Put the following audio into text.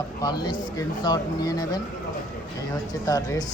পারলে স্ক্রিনশট নিয়ে নেবেন। এই হচ্ছে তার রেট।